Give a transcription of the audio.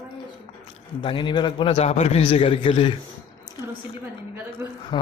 দাঙি নিব লাগব না, যাব পাৰিবি নিজে গাড়ীত গেলি? ৰছী দি বান্ধি নিব লাগিব।